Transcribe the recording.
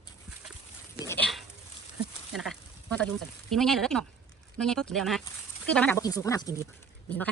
นั่นนะคะ ว่าจะยุ่งสัน นี่หน่วยใหญ่เลยนะพี่น้อง หน่วยใหญ่พอกินแล้วนะคะ คือว่ามาดามบ่กินสุก มาดามสิกินดิบ นี่เนาะค่ะ